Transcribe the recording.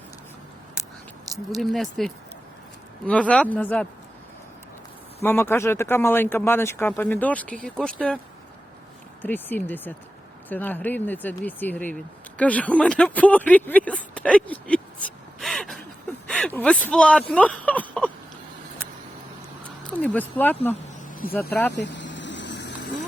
Будемо нести Назад. Назад. Мама каже, така маленька баночка помідор, скільки коштує? 3,70. Це на гривни, це 200 гривень. Каже, у мене в погрібі стоїть. Безплатно. Ну, не безплатно, затрати.